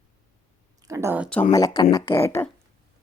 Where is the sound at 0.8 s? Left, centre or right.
Centre.